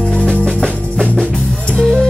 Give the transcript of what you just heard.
(no speech)